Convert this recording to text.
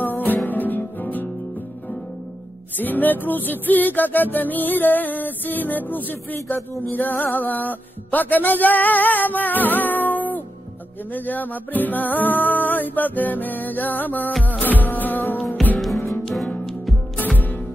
Si me crucifica que te mire, si me crucifica tu mirada, ¿pa' qué me llama? ¿Pa' qué me llama, prima? ¿Y pa' qué me llama?